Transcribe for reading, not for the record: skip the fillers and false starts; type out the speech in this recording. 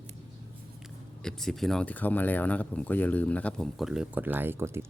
FC พี่น้องที่เข้ามาแล้วนะครับผมก็อย่าลืมนะครับผมกด love กดไลค์กดติด